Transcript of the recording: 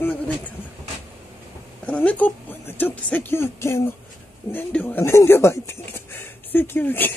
んなぐらいかな。猫っぽいな。ちょっと石油系の燃料入ってきた。石油系。